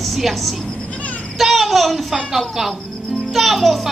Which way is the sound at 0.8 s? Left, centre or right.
Left.